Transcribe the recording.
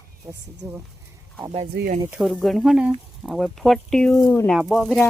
પછી જુઓ, આ બાજુ અને થોડું ઘણું હો ને હવે ફોટ્યું ને આ બોગરા.